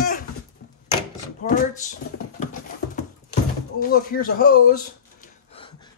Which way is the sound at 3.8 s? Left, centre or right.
Left.